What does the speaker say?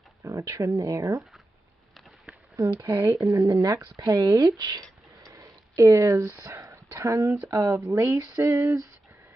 I'll trim there. Okay, and then the next page is tons of laces.